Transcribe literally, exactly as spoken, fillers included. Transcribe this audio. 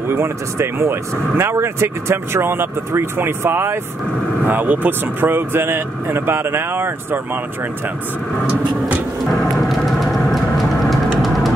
We want it to stay moist. Now we're gonna take the temperature on up to three twenty-five. Uh, we'll put some probes in it in about an hour and start monitoring temps.